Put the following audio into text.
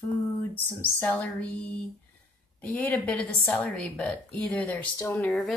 Food, some celery. They ate a bit of the celery, but either they're still nervous.